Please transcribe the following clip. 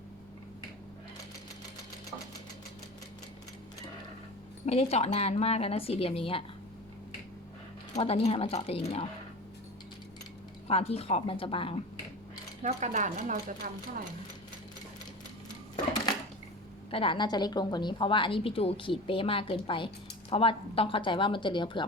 ไม่ได้เจาะนานมากแล้วนะสี่เหลี่ยมอย่างเงี้ย ว่าตอนนี้หันมาเจาะแต่อย่างเงี้ยความที่ขอบมันจะบาง แล้วกระดาษนั้นเราจะทำเท่าไหร่ กระดาษน่าจะเล็กลงกว่านี้เพราะว่าอันนี้พี่จูขีดเป๊ะมากเกินไป เพราะว่าต้องเข้าใจว่ามันจะเหลือเผื่อ